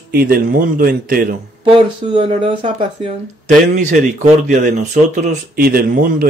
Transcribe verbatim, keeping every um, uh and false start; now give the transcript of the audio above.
Y del mundo entero. Por su dolorosa pasión. Ten misericordia de nosotros y del mundo